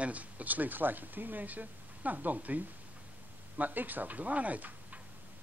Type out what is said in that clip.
En het slinkt gelijk met 10 mensen, nou dan 10. Maar ik sta voor de waarheid.